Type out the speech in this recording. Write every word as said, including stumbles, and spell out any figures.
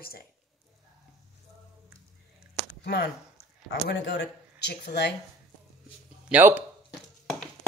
Day. Come on. I'm gonna go to Chick-fil-A. Nope.